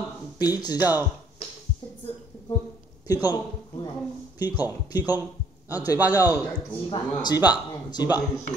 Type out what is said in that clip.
鼻子叫鼻孔，鼻孔，鼻孔，然后嘴巴叫鸡巴，鸡巴，鸡巴。